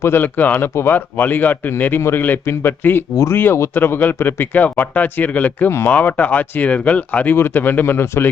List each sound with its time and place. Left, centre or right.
0.0 s speech: left
2.0 s speech: left
2.2 s speech: left